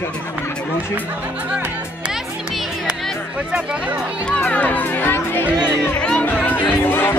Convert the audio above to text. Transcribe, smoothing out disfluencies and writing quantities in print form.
Other for a minute, won't you? Nice to meet you. What's up, brother?